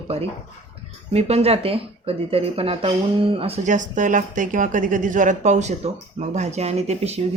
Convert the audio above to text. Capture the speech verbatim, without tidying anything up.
दुपारी. मी पण जाते कधीतरी, पण आता ऊन असं जास्त लागतंय किंवा कधी कधी जोरात पाऊस येतो, मग भाजी आणि ते पिशवी.